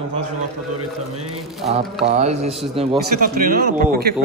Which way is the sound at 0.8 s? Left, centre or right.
Right.